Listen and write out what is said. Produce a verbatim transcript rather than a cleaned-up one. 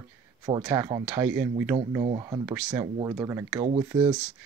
for Attack on Titan. We don't know one hundred percent where they're gonna go with this.